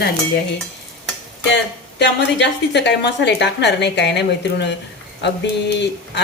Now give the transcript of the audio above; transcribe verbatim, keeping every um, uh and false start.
झालेली आहे. त्या त्यामध्ये जास्तीचं काय मसाले टाकणार नाही, काय नाही मैत्रिणी, अगदी.